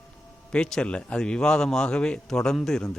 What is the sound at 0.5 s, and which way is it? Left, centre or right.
Speech, centre.